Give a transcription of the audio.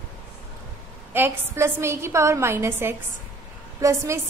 X plus में e की power minus x plus में।